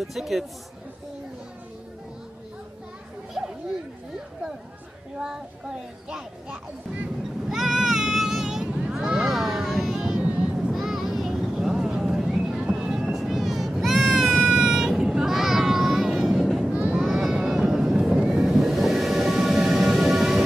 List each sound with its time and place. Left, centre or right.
0.0 s speech: centre
3.4 s children playing: centre
5.2 s speech: centre
7.4 s a sound: centre
10.2 s a sound: centre
10.7 s vehicle: centre
13.7 s sheep: centre
16.7 s vehicle: centre
17.0 s vehicle: centre